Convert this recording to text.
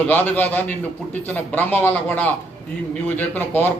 కాదు కాదా, నిన్ను పుట్టించిన బ్రహ్మ వల్ల కూడా ఈ నువ్వు చెప్పిన పవర్.